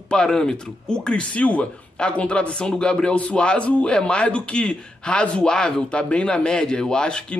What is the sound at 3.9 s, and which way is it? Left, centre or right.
Speech, left.